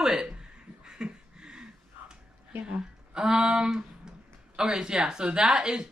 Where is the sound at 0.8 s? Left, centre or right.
Centre.